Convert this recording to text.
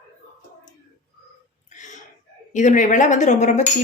இதனுடைய விலை வந்து ரொம்ப ரொம்ப சீப்.